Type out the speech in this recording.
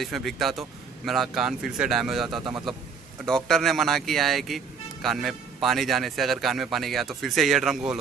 में भीगता तो मेरा कान फिर से डैमेज हो जाता था। मतलब डॉक्टर ने मना किया है कि कान में पानी जाने से, अगर कान में पानी गया तो फिर से ईयर ड्रम को।